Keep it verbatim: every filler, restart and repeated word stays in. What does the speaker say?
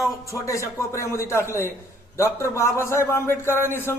छोट्याशा कोपऱ्यामध्ये टाकलंय. डॉक्टर बाबासाहेब आंबेडकरांनी.